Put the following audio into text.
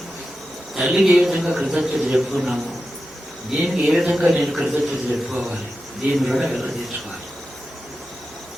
తల్లికి ఏ విధంగా కృతజ్ఞత చెప్పుకున్నాము, దీనికి ఏ విధంగా నేను కృతజ్ఞత చెప్పుకోవాలి, దీని రుణం ఎలా తీర్చుకోవాలి?